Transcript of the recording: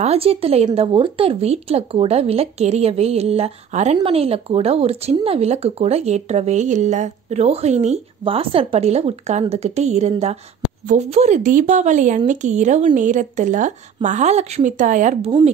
ராஜ்யத்துல இருந்த ஒருத்தர் வீட்டுல கூட விளக்கெரியவே இல்லை. அரண்மனையில கூட ஒரு சின்ன விளக்கு கூட ஏற்றவே இல்லை. ரோஹிணி வாசற்படியில உட்கார்ந்துகிட்டு இருந்தா. ஒவ்வொரு தீபாவளி அன்னைக்கு இரவு நேரத்துல மகாலட்சுமி தாயார் பூமி.